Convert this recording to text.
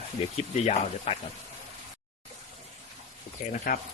เดี๋ยวคลิปจะยาวเดี๋ยวตัดก่อน โอเคนะครับ